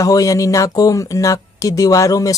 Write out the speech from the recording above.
हो, यानी नाक की दीवारों में।